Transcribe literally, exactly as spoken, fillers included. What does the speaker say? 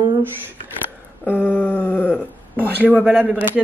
Euh... Bon, je les vois pas là, mais bref, il y a